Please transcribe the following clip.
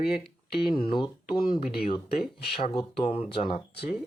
একটি নতুন ভিডিওতে স্বাগতম জানাচ্ছি।